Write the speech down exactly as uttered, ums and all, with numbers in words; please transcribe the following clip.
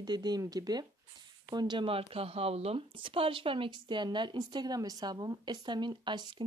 Dediğim gibi Gonca marka havlum. Sipariş vermek isteyenler Instagram hesabım Esamin Aşkın.